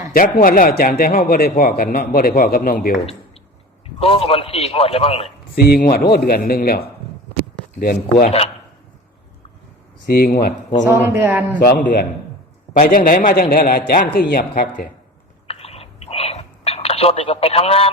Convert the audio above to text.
จักงวดแล้วอาจารย์แต่เฮาบ่ได้พ้อกันเนาะบ่ได้พ้อกับน้องเบล โอ้มันสี่งวดแล้วบ้างเนี่ย สี่งวดโอ้เดือนหนึงแล้ว เดือนกว่าสี่งวด 2 เดือน 2 เดือน ไปจังไดมาจังไดล่ะอาจารย์คือเงียบคักแท้ ส่วนนี้ก็ไปทำงาน